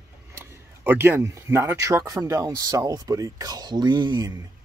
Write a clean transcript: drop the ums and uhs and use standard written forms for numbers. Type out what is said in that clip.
Again, not a truck from down south, but a clean,